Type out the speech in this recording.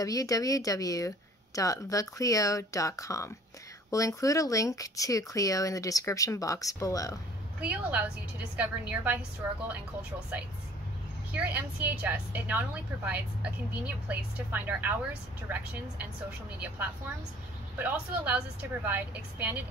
www.theclio.com. We'll include a link to Clio in the description box below. Clio allows you to discover nearby historical and cultural sites. Here at MCHS, it not only provides a convenient place to find our hours, directions, and social media platforms, but also allows us to provide expanded